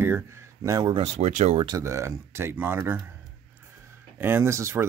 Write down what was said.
Here. Now we're going to switch over to the tape monitor. And this is for